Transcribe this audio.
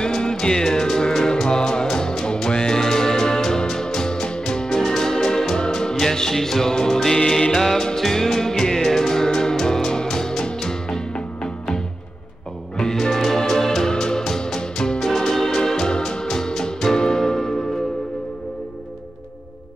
To give her heart away. Yes, she's old enough to give her heart away.